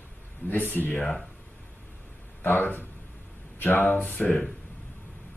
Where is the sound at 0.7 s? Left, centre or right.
Left.